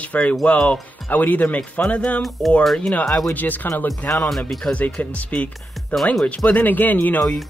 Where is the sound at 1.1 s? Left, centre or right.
Left.